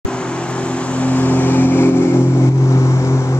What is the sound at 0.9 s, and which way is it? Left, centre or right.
Vehicle, left.